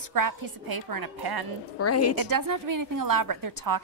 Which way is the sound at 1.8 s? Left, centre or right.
Left.